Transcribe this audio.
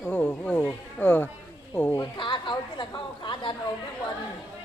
โอ้ โอ้ เออ โอ้ ขาเขาที่ละ เขาเอาขาดันออกยังบ่นี่